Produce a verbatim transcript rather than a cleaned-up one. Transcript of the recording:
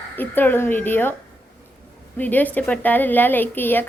ഇത്രയുള്ളൂ video. Video ഇഷ്ടപ്പെട്ടാൽ എല്ലാം ലൈക്ക് ചെയ്യുക.